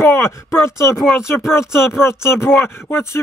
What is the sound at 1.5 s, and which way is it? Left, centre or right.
Speech, left.